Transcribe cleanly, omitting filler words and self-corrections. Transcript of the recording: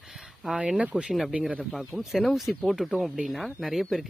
என்ன கொஷின் அப்படிங்கிறத பார்க்கும். சென ஊசி போட்டுட்டோம் அப்படின்னா நிறைய பேருக்கு